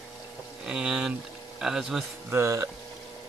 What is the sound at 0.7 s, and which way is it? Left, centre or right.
Speech, centre.